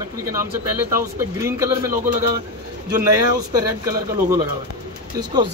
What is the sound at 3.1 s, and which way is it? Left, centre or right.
Speech, centre.